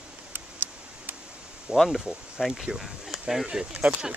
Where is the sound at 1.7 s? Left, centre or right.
Centre.